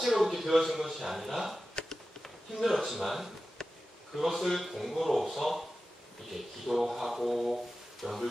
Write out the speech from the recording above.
실제로 그렇게 되어진 것이 아니라 힘들었지만 그것을 공부로서 이렇게 기도하고 염불.